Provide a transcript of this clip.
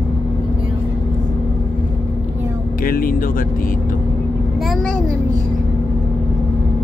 Qué lindo gatito. Dame la mía.